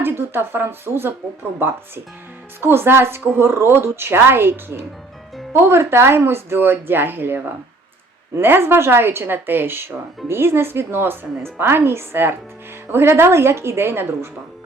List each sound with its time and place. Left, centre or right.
0.0 s a woman's voice: right
2.6 s a woman's voice: right